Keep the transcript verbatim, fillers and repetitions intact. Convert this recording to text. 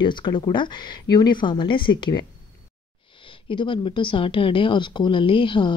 ವೀಡಿಯೋಸ್ಗಳು ಕೂಡ ಯೂನಿಫಾರ್ಮಲ್ಲೇ ಸಿಕ್ಕಿವೆ. ಇದು ಬಂದ್ಬಿಟ್ಟು ಸಾಟರ್ಡೆ ಅವ್ರ ಸ್ಕೂಲಲ್ಲಿ.